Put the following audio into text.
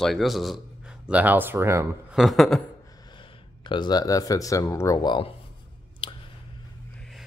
Like, this is the house for him. Because that fits him real well.